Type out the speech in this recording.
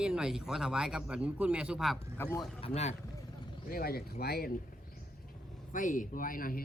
หน่อยสิขอถวายกับคุณแม่สุภาพกับหมู่อำนาจ เรียกว่าอยากถวายอัน ไฟเพราะว่าไอ้น้อยเฮ็ด